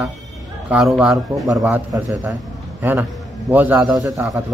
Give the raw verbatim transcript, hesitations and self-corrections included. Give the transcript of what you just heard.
कारोबार को बर्बाद कर देता है, है ना। बहुत ज़्यादा उसे ताकतवर।